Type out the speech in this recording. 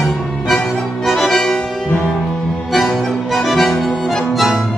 (no speech)